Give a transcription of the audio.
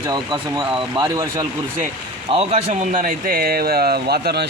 అవకాశం, భారీ వర్షాలు కురిసే అవకాశం ఉందని అయితే వాతావరణ.